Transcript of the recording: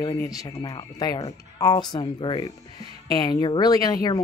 Really need to check them out. But they are an awesome group, and you're really going to hear more.